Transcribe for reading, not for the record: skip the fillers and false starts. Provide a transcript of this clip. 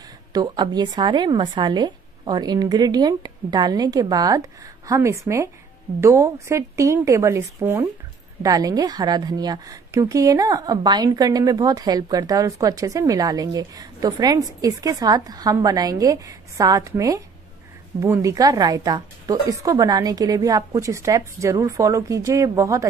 तो अब ये सारे मसाले और इंग्रेडिएंट डालने के बाद हम इसमें 2 से 3 टेबल स्पून डालेंगे हरा धनिया, क्योंकि ये ना बाइंड करने में बहुत हेल्प करता है और उसको अच्छे से मिला लेंगे। तो फ्रेंड्स, इसके साथ हम बनाएंगे साथ में बूंदी का रायता। तो इसको बनाने के लिए भी आप कुछ स्टेप्स जरूर फॉलो कीजिए, ये बहुत